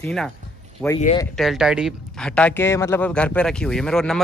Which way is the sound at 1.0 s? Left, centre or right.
Centre.